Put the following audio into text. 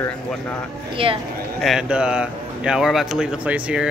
And whatnot. Yeah. And yeah, we're about to leave the place here.